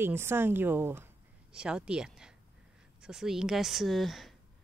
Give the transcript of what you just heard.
顶上有小点，这是应该是。